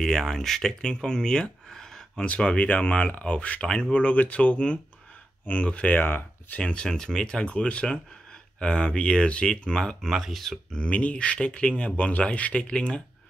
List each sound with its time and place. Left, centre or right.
0.0 s speech: centre
2.2 s speech: left
3.6 s speech: centre
3.9 s speech: left
5.9 s speech: left
6.6 s speech: centre
10.1 s speech: centre
10.7 s speech: left